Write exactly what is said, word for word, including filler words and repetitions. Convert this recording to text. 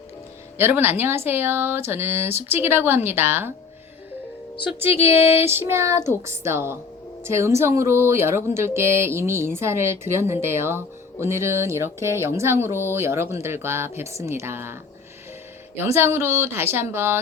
여러분 안녕하세요. 저는 숲지기라고 합니다. 숲지기의 심야 독서. 제 음성으로 여러분들께 이미 인사를 드렸는데요. 오늘은 이렇게 영상으로 여러분들과 뵙습니다. 영상으로 다시 한번.